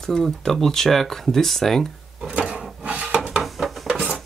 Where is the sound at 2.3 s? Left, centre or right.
Right.